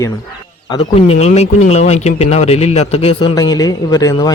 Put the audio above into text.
അത് കുഞ്ഞുങ്ങളുണ്ടെങ്കിൽ കുഞ്ഞുങ്ങളെ വാങ്ങിക്കും. പിന്നെ അവരിൽ ഇല്ലാത്ത കേസ് ഉണ്ടെങ്കിൽ ഇവരെ നിന്ന്.